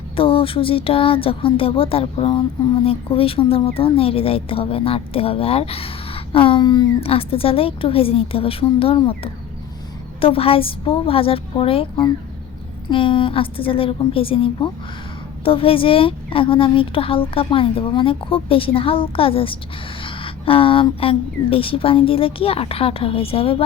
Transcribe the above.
তো সুজিটা যখন দেব তারপর মানে খুবই সুন্দর মতো নেড়ে যাইতে হবে, নাড়তে হবে, আর আস্তে জালে একটু ভেজে নিতে হবে সুন্দর মতো। তো ভাজবো, ভাজার পরে এখন আস্তে জালে এরকম ভেজে নিব। তো ভেজে এখন আমি একটু হালকা পানি দেবো, মানে খুব বেশি না, হালকা জাস্ট। বেশি পানি দিলে কি আঠা আঠা হয়ে যাবে। বা।